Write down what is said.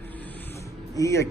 Y aquí